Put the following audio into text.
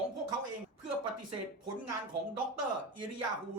ของพวกเขาเองเพื่อปฏิเสธผลงานของดร.อิริยาฮู